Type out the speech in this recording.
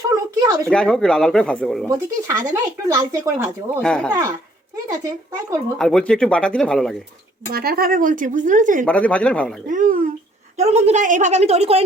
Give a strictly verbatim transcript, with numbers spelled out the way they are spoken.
শোনো কি হবে? যাই হোক, লাল লাল করে ভাজতে বললাম। বলছি কি সাদা না একটু লালচে করে ভাজো। ও হ্যাঁ, সেটা ঠিক আছে, তাই করবো। আর বলছি একটু বাটা দিলে ভালো লাগে। বাটার খাবে বলছে, বুঝতে পেরেছেন? বাটা দিয়ে ভাজলে ভালো লাগবে। হুম। চলো বন্ধুরা, এইভাবে আমি তৈরি করে।